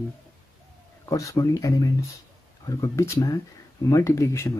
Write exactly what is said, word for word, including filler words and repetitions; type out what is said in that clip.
Corresponding एलिमेन्ट्सहरूको बिचमा multiplication.